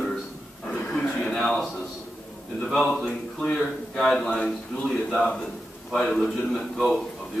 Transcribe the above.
Of the Quechee analysis and developing clear guidelines duly adopted by a legitimate vote of the